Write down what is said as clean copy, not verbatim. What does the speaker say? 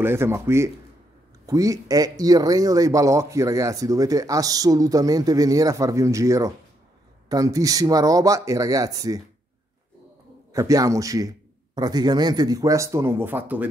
Volete, ma qui è il regno dei balocchi, ragazzi, dovete assolutamente venire a farvi un giro. Tantissima roba e ragazzi, capiamoci, praticamente di questo non vi ho fatto vedere.